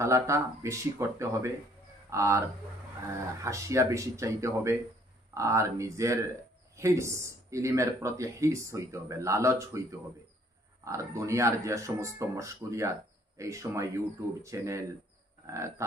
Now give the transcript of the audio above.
খেলাটা বেশি করতে হবে, আর হাসিয়া বেশি চাইতে হবে, আর নিজের হিরস, ইলিমের প্রতি হিরস হইতে হবে, লালচ হইতে হবে। আর দুনিয়ার যে সমস্ত মশগুলিয়াত, এই সময় ইউটিউব চ্যানেল,